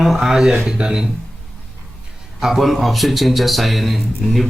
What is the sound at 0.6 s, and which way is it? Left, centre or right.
Speech, centre.